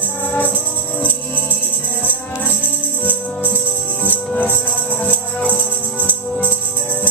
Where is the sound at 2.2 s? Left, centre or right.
Left.